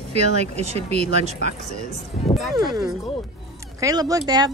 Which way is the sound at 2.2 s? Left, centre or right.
Left.